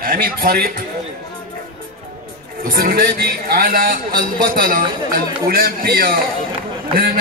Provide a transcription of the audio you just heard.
عميد فريق. وسننادي على البطلة الأولمبية.